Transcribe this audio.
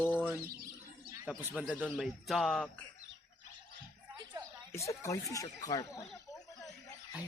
Tapos banda doon may duck. Is that koi fish or carp? I